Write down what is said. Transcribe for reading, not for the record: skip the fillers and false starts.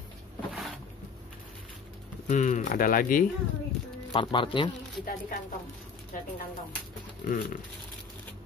Ada lagi part-partnya. Kita di kantong, setting kantong.